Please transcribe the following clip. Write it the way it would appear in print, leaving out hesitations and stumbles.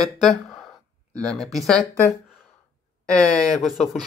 L'MP7 e questo fucile.